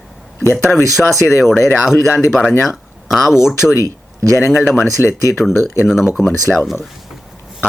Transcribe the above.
എത്ര വിശ്വാസ്യതയോടെ രാഹുൽ ഗാന്ധി പറഞ്ഞ ആ വോട്ട് ചോരി ജനങ്ങളുടെ മനസ്സിലെത്തിയിട്ടുണ്ട് എന്ന് നമുക്ക് മനസ്സിലാവുന്നത്.